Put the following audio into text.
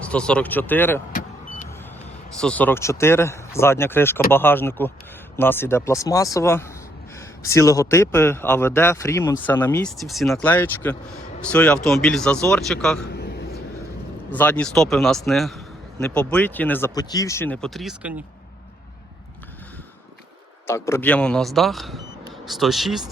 144, 144, задня кришка багажнику у нас йде пластмасова. Всі логотипи, АВД, Фрімон, все на місці, всі наклеєчки, все, автомобіль в зазорчиках. Задні стопи у нас не побиті, не запотівші, не потріскані. Так, проб'ємо у нас дах 106.